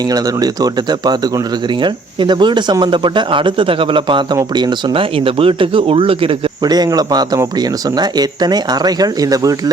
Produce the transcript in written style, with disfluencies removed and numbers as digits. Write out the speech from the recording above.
நீங்கள் அதனுடைய தோட்டத்தை பார்த்து கொண்டிருக்கிறீங்க. இந்த வீடு சம்பந்தப்பட்ட அடுத்த தகவலை பார்த்தோம் அப்படின்னு சொன்னால், இந்த வீட்டுக்கு உள்ளுக்கு இருக்க விடயங்களை பார்த்தோம் அப்படின்னு சொன்னால், எத்தனை அறைகள் இந்த வீட்டில்